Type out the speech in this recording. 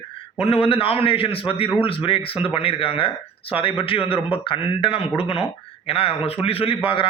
ஒன்று வந்து நாமினேஷன்ஸ் பற்றி ரூல்ஸ் பிரேக்ஸ் வந்து பண்ணியிருக்காங்க. ஸோ அதை பற்றி வந்து ரொம்ப கண்டனம் கொடுக்கணும். ஏன்னா அவங்க சொல்லி சொல்லி பார்க்குறாங்க.